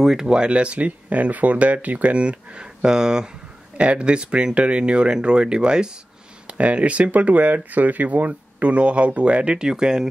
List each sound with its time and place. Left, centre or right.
0.0 s speech: centre
3.7 s speech: right